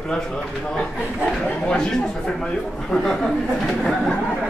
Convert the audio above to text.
Plage, là, moi aussi, je me serais fait le maillot.